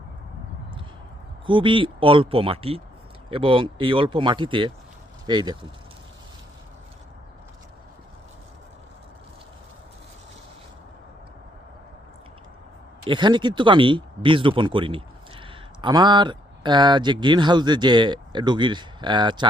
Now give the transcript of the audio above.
খুবই অল্প মাটি এবং এই অল্প মাটিতে এই দেখুন এখানে কিন্তু আমি বীজ রোপণ করিনি। আমার যে গ্রিন হাউসে যে ডগির চারা।